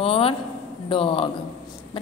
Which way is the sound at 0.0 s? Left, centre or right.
Left.